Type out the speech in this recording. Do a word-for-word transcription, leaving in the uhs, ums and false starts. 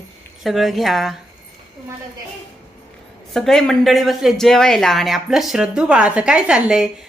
सगळं घ्या. सगळे मंडळी बसले जेवायला आणि आपलं श्रद्धू बाळाचं काय चाललंय?